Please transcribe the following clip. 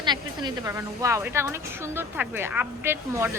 এক পিস নিতে পারবেন। ওয়াও, এটা অনেক সুন্দর থাকবে, আপডেট মডেল।